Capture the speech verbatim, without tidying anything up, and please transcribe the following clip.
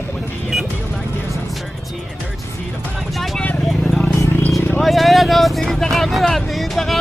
With me and I feel like there's uncertainty and urgency to find out what you wanna be, but honestly, Oh, ayan, oh, tingin sa camera, tingin sa camera.